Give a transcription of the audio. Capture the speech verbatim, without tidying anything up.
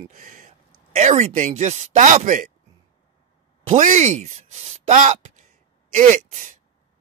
Everything. Just stop it. Please stop it.